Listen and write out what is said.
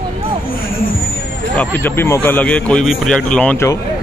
तो आपकी जब भी मौका लगे, कोई भी प्रोजेक्ट लॉन्च हो।